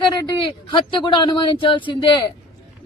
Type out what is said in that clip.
రెడ్డి హత్య కూడా అనుమానించాల్సిందే.